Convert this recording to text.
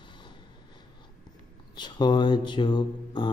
6 যোগ।